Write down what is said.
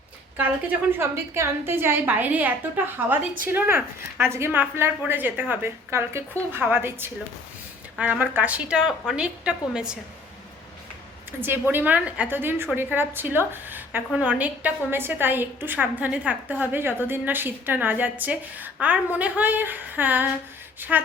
কালকে যখন সমৃদ্ধকে আনতে যাই, বাইরে এতটা হাওয়া দিচ্ছিল না, আজকে মাফলার পরে যেতে হবে। কালকে খুব হাওয়া দিচ্ছিল। আর আমার কাশিটা অনেকটা কমেছে, যে পরিমাণ এতদিন শরীর খারাপ ছিল এখন অনেকটা কমেছে, তাই একটু সাবধানে থাকতে হবে যতদিন না শীতটা না যাচ্ছে। আর মনে হয় হ্যাঁ 7।